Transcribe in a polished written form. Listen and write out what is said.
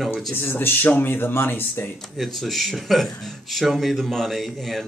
This is the show me the money state. It's a show me the money, and